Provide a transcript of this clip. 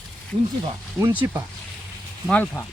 उंचिफा. उंचिपा. मालफा.